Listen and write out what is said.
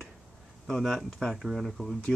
No, not factory undercoated.